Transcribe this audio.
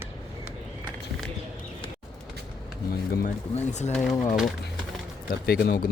മങ്കന്മാർക്ക് മനസ്സിലായോ ആവോ, തപ്പിയൊക്കെ നോക്കുന്നു.